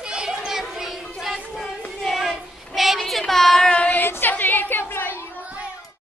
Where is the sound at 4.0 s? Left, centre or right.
Left.